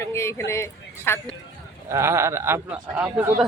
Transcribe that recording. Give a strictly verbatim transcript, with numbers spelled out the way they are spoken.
সঙ্গে এখানে সাত আর আপনার আপনি কোথায়?